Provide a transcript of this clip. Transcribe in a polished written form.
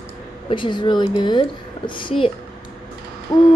Which is really good. Let's see it. Ooh.